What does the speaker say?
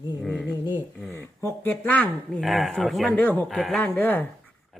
นี่ นี่ นี่ 67 ล่าง นี่ สูตรของมันเด้อ 67 ล่างเด้อ